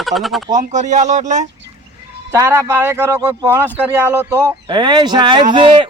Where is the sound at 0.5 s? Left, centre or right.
Right.